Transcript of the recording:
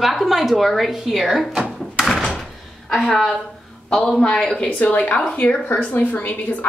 Back of my door right here, I have all of my, okay, so like out here personally for me, because